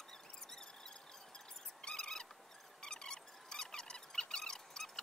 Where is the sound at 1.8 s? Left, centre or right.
Centre.